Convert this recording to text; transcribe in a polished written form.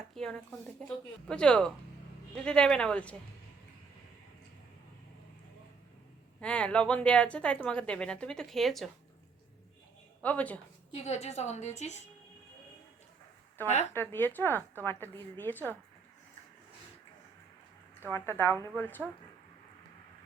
তাকিয়ে অনেকক্ষণ থেকে। বুঝো, দিদি দেবে না বলছে। হ্যাঁ, লবণ দেওয়া আছে তাই তোমাকে দেবে না, তুমি তো খেয়েছো। ও বুঝো। কি খেয়েছিস তখন দিয়েছিস? তোমারটা দিয়েছো, তোমারটা দিয়ে দিয়েছো, তোমারটা দাওনি বলছো।